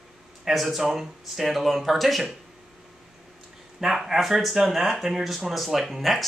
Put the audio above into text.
as its own standalone partition. Now, after it's done that, then you're just going to select Next.